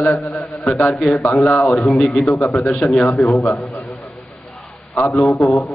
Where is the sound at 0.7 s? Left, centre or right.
Left.